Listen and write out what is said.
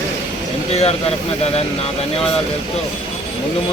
MP గారి తరఫున నా ధన్యవాదాలు తెలుపుతూ ముందు.